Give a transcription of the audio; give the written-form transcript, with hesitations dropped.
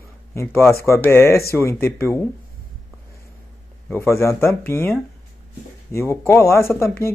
Em plástico ABS ou em TPU. Eu vou fazer uma tampinha e vou colar essa tampinha.